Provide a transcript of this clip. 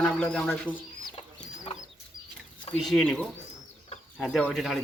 দানাগুলোকে আমরা একটু পিষিয়ে নিব। হ্যাঁ, দেও, ওইটা ঢালি।